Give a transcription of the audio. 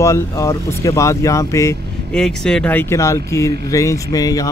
और उसके बाद यहाँ पे 1 से 2.5 कनाल की रेंज में यहाँ।